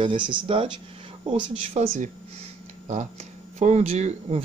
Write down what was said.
A necessidade ou se desfazer. Tá? Foi um